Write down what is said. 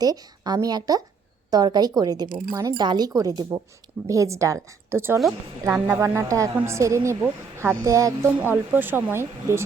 আমি একটা তরকারি করে দেব, মানে ডালই করে দেব, ভেজ ডাল। তো চলো রান্নাবান্নাটা এখন সেরে নেব। হাতে একদম অল্প সময়, বেশি।